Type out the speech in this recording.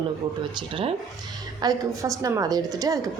போட்டு வச்சிடுறேன். அதுக்கு ஃபஸ்ட் நம்ம அதை எடுத்துகிட்டு அதுக்கப்புறம்.